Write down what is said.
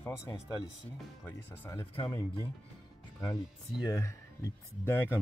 On se réinstalle ici. Vous voyez, ça s'enlève quand même bien. Je prends les petites dents comme